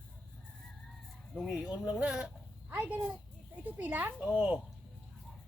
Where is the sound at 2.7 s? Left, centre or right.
Right.